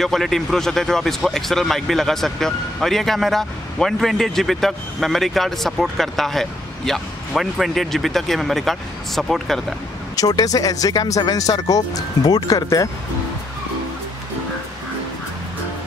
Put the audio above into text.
Quality improve होते है तो आप इसको एक्सटर्नल माइक भी लगा सकते हो। और ये कैमरा 128 GB तक memory card support करता है, या 128 GB तक ये memory card support करता है। छोटे से SJCAM 7 Star को बूट करते हैं।